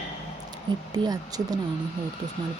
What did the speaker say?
ഇ.ടി. അച്യുതനാണ് Hortus.